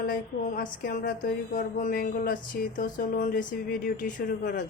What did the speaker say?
আলাইকুম। আজকে আমরা তৈরি করব ম্যাঙ্গো লাচ্ছি। তো চলুন রেসিপি ভিডিওটি শুরু করা।